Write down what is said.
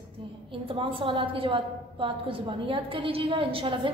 सकती हैं। इन तमाम सवालात के जवाब को ज़ुबानी याद कर लीजिएगा। इंशाअल्लाह फिर।